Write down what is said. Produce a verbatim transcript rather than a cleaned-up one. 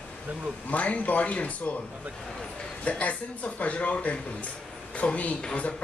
Mind, body and soul, the essence of Khajuraho temples, for me, was a